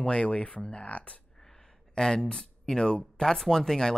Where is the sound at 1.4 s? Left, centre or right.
Centre.